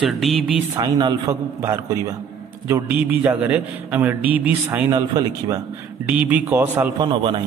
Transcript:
D ବି sign ଆଲଫାକୁ ବାହାର କରିବା। ଯେଉଁ ଡି ବି ଜାଗାରେ ଆମେ ଡି ବି ସାଇନ୍ ଆଲଫା ଲେଖିବା, ଡି ବି କସ୍ ଆଲଫା ନେବା ନାହିଁ।